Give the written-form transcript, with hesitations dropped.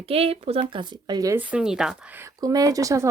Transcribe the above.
이렇게 포장까지 완료했습니다. 구매해주셔서.